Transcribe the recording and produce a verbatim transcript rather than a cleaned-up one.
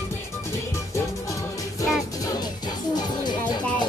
ちんちんが痛い。